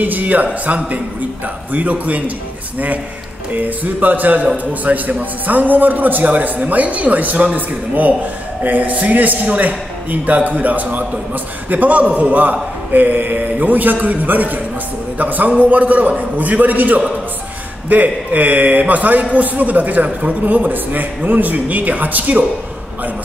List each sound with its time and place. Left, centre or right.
0.0 s a man's voice: right
3.5 s a man's voice: right